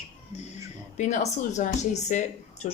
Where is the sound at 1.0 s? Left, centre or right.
Left.